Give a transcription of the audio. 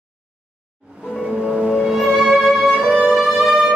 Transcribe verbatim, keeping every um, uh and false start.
(no speech)